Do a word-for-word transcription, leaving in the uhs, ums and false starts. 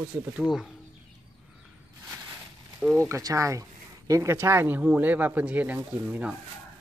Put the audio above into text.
ซื้อปลาทู โอ้กระชาย เห็นกระชายนี่ฮู้เลยว่าเพิ่นสิเฮ็ดหยังกินพี่น้อง